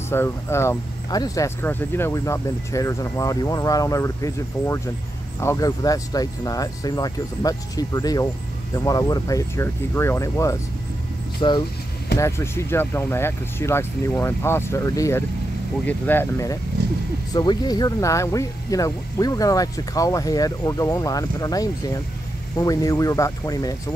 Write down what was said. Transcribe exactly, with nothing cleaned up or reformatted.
So um, I just asked her, I said, you know, we've not been to Cheddar's in a while. Do you want to ride on over to Pigeon Forge and I'll go for that steak tonight? It seemed like it was a much cheaper deal than what I would have paid at Cherokee Grill, and it was. So naturally she jumped on that because she likes the New Orleans pasta, or did. We'll get to that in a minute. So we get here tonight, and we, you know, we were gonna actually call ahead or go online and put our names in when we knew we were about twenty minutes away.